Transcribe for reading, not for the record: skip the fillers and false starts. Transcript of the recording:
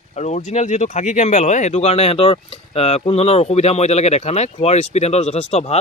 আৰু অৰিজিনেল যিহেতু খাকী কেম্বেল হয়, সেইটো কাৰণে সিহঁতৰ কোনো ধৰণৰ অসুবিধা মই এতিয়ালৈকে দেখা নাই। খোৱাৰ স্পীড সিহঁতৰ যথেষ্ট ভাল।